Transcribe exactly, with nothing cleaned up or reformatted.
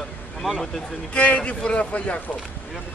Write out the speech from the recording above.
Ken je die verhaal van Jacob?